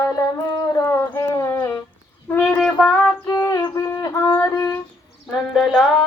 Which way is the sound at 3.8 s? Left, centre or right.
Left.